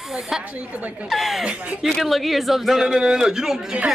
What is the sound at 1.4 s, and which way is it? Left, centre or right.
Speech, centre.